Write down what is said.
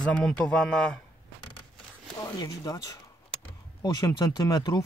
Zamontowana, o, nie widać, 8 cm.